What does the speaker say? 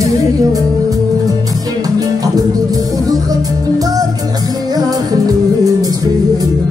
خليني.